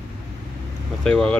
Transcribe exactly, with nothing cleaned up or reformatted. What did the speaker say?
Hasta ahí voy a.